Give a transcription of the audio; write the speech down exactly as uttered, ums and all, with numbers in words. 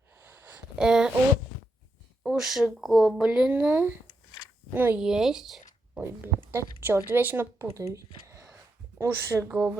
Э, у- уши гоблина. Ну, есть. Ой, блин. Так, черт, вечно путаюсь. Уши гоблина.